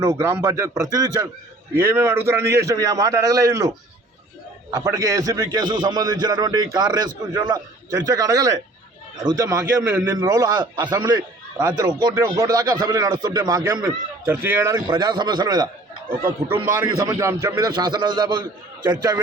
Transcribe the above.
గ్రామ పంచాయతీ ప్రతిదీ ఏమేమి అడుగుతారు అన్ని చేసినాం. ఆ మాట అడగలే వీళ్ళు. అప్పటికే ఏసీబీ కేసుకు సంబంధించినటువంటి కార్ రేస్ విషయంలో చర్చకు అడగలే. అడిగితే మాకేం, నిన్న రోజులు అసెంబ్లీ రాత్రి ఒక్కోటి ఒక్కోటి దాకా అసెంబ్లీ నడుస్తుంటే మాకేం చర్చ చేయడానికి ప్రజా సమస్యల మీద, ఒక కుటుంబానికి సంబంధించిన అంశం మీద శాసనసభ చర్చ.